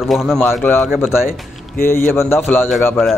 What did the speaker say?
वो हमें मार्क लगा के बताए कि ये बंदा फलां जगह पर है।